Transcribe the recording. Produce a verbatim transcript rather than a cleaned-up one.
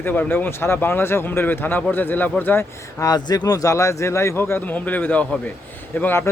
নিতে পারবেন এবং সারা বাংলাদেশে হোম ডেলিভারি, থানা পর্যায়ে, জেলা পর্যায়ে, আর যে কোনো জেলায় জেলায় হোক একদম হোম ডেলিভারি দেওয়া হবে। এবং আপনার।